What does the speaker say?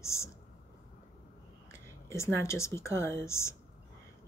It's not just because.